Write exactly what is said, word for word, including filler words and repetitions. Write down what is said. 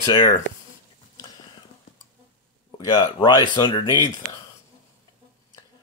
There. We got rice underneath.